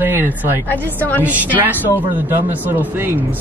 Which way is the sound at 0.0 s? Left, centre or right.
Right.